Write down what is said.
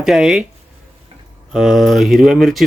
ते आहे हिरव्या मिरची.